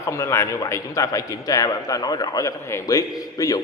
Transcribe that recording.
Không nên làm như vậy, chúng ta phải kiểm tra và chúng ta nói rõ cho khách hàng biết. Ví dụ.